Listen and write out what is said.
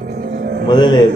ಮೊದಲನೆಯದು.